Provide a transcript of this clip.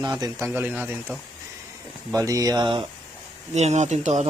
Natin, tanggalin natin to. Bali, di natin to.